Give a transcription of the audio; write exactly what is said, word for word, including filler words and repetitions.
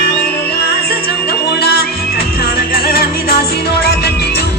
జంగమోడా, కంఠాన గలదాన్ని దాసినోడా, కంటి.